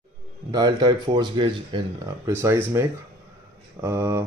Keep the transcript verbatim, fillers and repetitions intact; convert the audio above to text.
Dial type force gauge in uh, precise make. Uh,